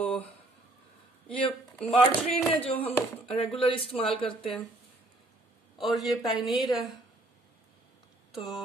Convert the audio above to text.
ये मार्जरीन है जो हम रेगुलर इस्तेमाल करते हैं, और ये पनीर है। तो।